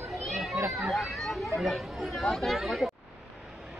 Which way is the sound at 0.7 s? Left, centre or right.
Centre.